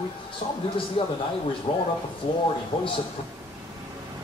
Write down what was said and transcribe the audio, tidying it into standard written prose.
We saw him do this the other night where he's rolling up the floor and he hoists a.